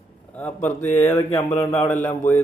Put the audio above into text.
അപ്പുറത്ത് ഏതൊക്കെ അമ്പലമുണ്ടോ അവിടെ എല്ലാം പോയി.